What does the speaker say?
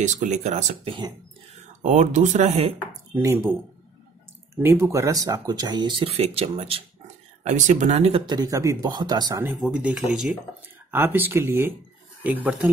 इसको लेकर आ सकते हैं। और दूसरा है नींबू। नींबू का रस आपको चाहिए सिर्फ 1 चम्मच। अब इसे बनाने का तरीका भी बहुत आसान है, वो भी देख लीजिए। आप इसके लिए एक बर्तन।